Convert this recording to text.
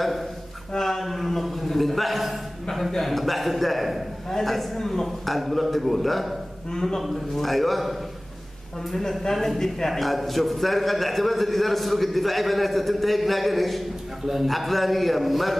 المنقبون. بالبحث، البحث الدائم. هذا اسمه المنقب. المنقبون. ها؟ المنقبون. أيوه. من الثاني الدفاعي. شوف الثاني قد اعتمدت الإدارة السلوك الدفاعي بأنها تنتهج نهجا إيش؟ عقلانية. عقلانية.